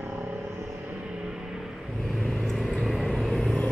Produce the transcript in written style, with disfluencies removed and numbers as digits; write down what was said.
(no speech)